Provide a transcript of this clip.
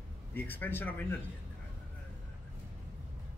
The expansion of energy.